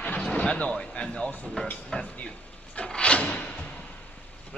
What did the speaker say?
Alloy and also the stainless steel.